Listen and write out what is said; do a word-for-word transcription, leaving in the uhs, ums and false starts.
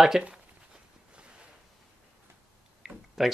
Like it. Thanks.